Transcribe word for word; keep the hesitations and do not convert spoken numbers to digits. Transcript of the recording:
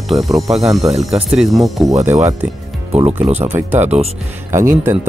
De propaganda del castrismo Cubadebate, por lo que los afectados han intentado.